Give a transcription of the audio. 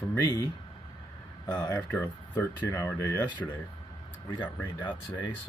For me, after a 13-hour day yesterday, we got rained out today, so.